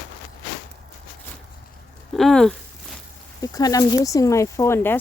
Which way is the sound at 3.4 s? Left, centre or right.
Centre.